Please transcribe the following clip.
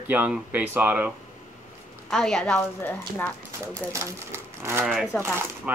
Young base auto. Oh yeah, that was a not so good one. All right. It's okay.